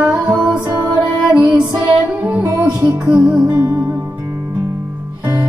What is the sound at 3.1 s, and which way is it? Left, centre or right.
Music, centre.